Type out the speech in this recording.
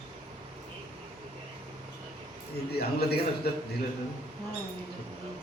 এই আঙুলের দিকে না, সেটা ঢিলে। হ্যাঁ।